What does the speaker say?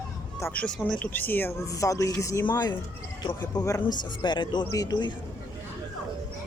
Так, щось вони тут всі, я ззаду їх знімаю. Трохи повернуся, спереду обійду їх.